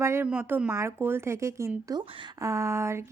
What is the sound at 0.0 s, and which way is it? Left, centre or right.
Speech, right.